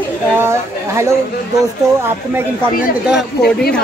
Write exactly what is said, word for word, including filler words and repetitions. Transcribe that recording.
Hello दोस्तों, आपको मैं एक इन्फॉर्मेशन देता हूँ। Cold drink.